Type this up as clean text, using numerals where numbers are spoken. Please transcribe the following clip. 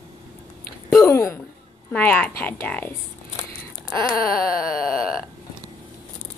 Boom! My iPad dies.